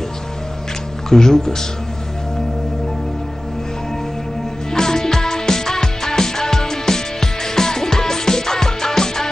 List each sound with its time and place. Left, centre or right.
1.1 s speech: centre
4.7 s music: centre